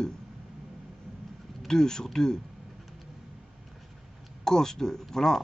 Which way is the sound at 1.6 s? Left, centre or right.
Centre.